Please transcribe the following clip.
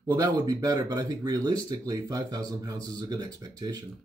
Well, that would be better, but I think realistically, 5,000 pounds is a good expectation.